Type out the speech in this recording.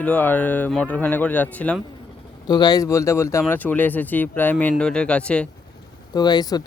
আর motor ভ্যানে করে যাচ্ছিলাম। তো গাইস, বলতে বলতে আমরা চলে এসেছি প্রায় মেন রোডের কাছে। তো গাইস, সত্যি।